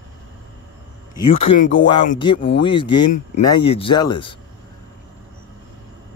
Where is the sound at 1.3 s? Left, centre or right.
Centre.